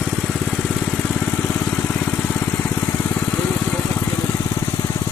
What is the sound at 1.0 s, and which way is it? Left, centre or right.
Vehicle, centre.